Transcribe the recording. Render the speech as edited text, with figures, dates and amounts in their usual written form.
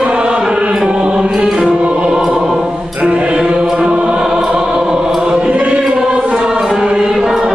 나를 못 잊어.